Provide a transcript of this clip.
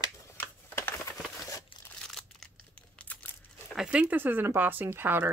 I think this is an embossing powder.